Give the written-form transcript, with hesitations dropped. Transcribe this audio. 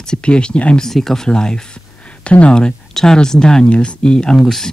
Pieśni I'm Sick of Life. Tenory Charles Daniels i Angus.